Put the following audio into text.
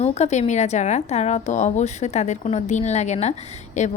নৌকা প্রেমীরা যারা, তারা তো অবশ্যই তাদের কোনো দিন লাগে না। এবং